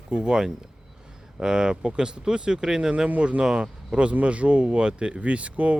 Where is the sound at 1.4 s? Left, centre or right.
Centre.